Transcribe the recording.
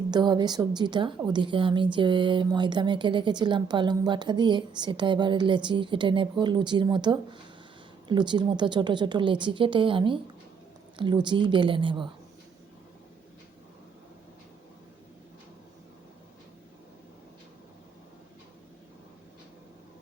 সিদ্ধ হবে সবজিটা। ওদিকে আমি যে ময়দা মেখে রেখেছিলাম পালং বাটা দিয়ে, সেটা এবারে লেচি কেটে নেব লুচির মতো। লুচির মতো ছোটো ছোটো লেচি কেটে আমি লুচিই বেলে নেব।